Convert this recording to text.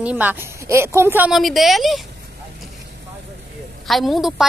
Animar. Como que é o nome dele? Raimundo Pai.